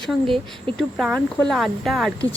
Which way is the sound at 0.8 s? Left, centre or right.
Centre.